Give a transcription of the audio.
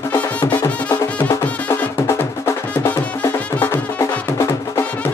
(no speech)